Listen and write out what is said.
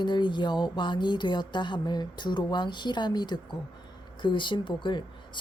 이어 왕이 되었다 함을 두로 왕 히람이 듣고 그 신복을